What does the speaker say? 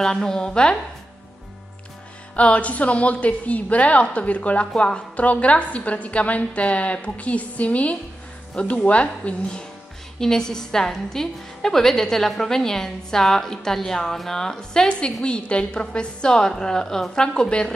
9. Ci sono molte fibre, 8,4, grassi praticamente pochissimi, 2, quindi inesistenti. E poi vedete la provenienza italiana. Se seguite il professor Franco